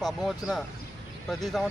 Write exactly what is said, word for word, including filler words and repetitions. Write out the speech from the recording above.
పబ్బం వచ్చిన ప్రతి సంవత్సరం.